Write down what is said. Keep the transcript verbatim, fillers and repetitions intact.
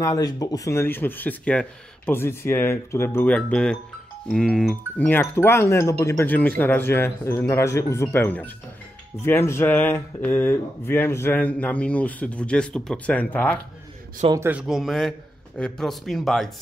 Znaleźć, bo usunęliśmy wszystkie pozycje, które były jakby mm, nieaktualne, no bo nie będziemy ich na razie, na razie uzupełniać. Wiem, że, y, wiem, że na minus dwudziestu procentach są też gumy y, Pro Spin Bites.